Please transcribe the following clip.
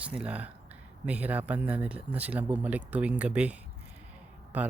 Nila, nahihirapan na silang bumalik tuwing gabi. Para